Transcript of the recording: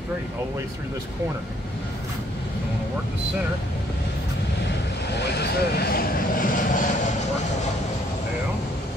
Straight all the way through this corner. So I want to work the center all the way to this edge. Work down.